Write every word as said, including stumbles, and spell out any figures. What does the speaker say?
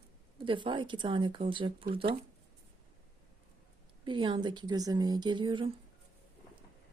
Bu defa iki tane kalacak burada. Bir yandaki gözlemeye geliyorum.